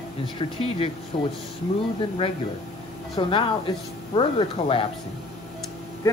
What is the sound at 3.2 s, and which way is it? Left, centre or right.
Speech, left.